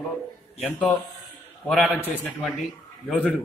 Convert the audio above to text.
ఎంతో పోరాటం చేసినటువంటి యోధుడు.